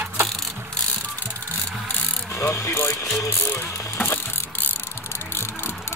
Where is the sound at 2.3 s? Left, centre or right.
Left.